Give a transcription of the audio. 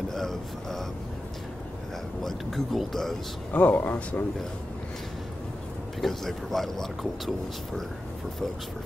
Of what Google does. Oh, awesome. Yeah. Because they provide a lot of cool tools for folks for